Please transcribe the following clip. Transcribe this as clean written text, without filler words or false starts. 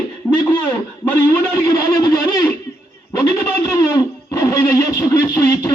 మీకు మరి ఇవ్వడానికి రాలేదు, కానీ ఒకటి మాత్రము ప్రభు అయిన యేసుక్రీస్తు ఇచ్చిన.